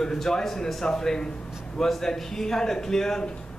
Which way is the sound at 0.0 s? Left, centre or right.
Centre.